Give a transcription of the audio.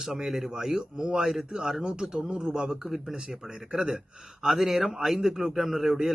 சமையல் எரிவாயு 3690 ரூபாவுக்கு விற்பனை செய்யப்பட இருக்கிறது. அதே நேரம் 5 கிலோகிராம் நிறையுடைய